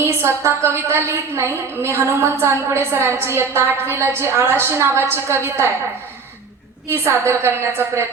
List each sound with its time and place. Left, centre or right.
0.0 s a woman's voice: right
6.9 s a woman's voice: right